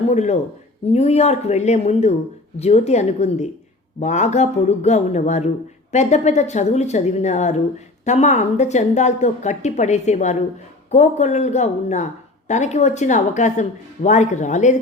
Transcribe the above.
13లో New York వెళ్లే ముందు జ్యోతి అనుకుంది, బాగా పొడుగ్గా ఉన్నవారు, పెద్ద పెద్ద చదువులు చదివినవారు, తమ అందచందాలతో కట్టి పడేసేవారు, కోకొల్లలుగా ఉన్న తనకి వచ్చిన అవకాశం వారికి రాలేదు.